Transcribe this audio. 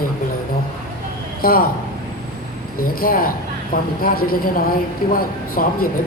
ไปเลยเนาะ ก็ เหลือแค่ความผิดพลาดเล็กๆน้อยๆที่ว่าซ้อมเหยียบ